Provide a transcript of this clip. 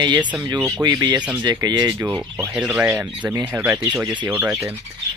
ये समझो, कोई भी ये समझे कि ये जो हिल रहा है, ज़मीन हिल रहा है, तो इस वजह से उड़ रहे थे।